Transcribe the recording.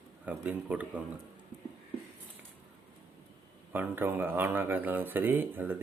அப்படின்னு போட்டுக்கோங்க. பண்ணுறவங்க ஆணாக இருந்தாலும் சரி அல்லது.